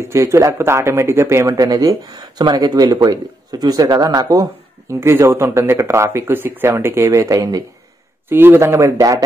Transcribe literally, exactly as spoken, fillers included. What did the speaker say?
చేయొచ్చు, లేకపోతే ఆటోమేటిక్గా పేమెంట్ అనేది సో మనకైతే వెళ్ళిపోయింది. సో చూసారు కదా, నాకు ఇంక్రీజ్ అవుతుంటుంది ఇక్కడ traffic six seventy KB అయితే అయింది. సో ఈ విధంగా మీరు డేటా.